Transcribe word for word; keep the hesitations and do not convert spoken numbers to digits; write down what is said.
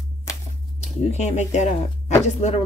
You can't make that up. I just literally